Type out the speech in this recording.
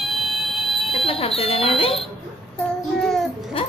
ఎట్లా కడతాది అనేది?